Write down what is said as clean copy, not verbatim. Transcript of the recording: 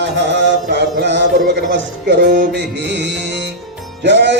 प्रार्थनापूर्वक नमस्करोमि। जय।